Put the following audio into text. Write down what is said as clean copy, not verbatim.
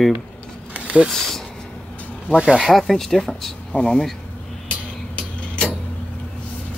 It's like a half inch difference. Hold on, let me.